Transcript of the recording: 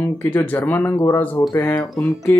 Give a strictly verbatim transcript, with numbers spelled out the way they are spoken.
कि जो जर्मन अंगोराज होते हैं उनके।